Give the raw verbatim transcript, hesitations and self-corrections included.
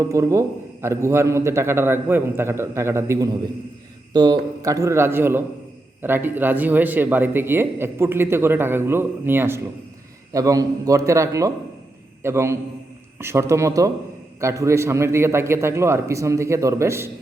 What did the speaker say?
পড়বো আর গুহার মধ্যে টাকাটা রাখবো এবং টাকাটা টাকাটা দ্বিগুণ হবে। তো কাঠুরে রাজি হলো। রাজি রাজি হয়ে সে বাড়িতে গিয়ে এক পুটলিতে করে টাকাগুলো নিয়ে আসলো এবং গর্তে রাখলো এবং শর্ত মতো কাঠুরে সামনের দিকে তাকিয়ে থাকলো আর পিছন থেকে দরবেশ।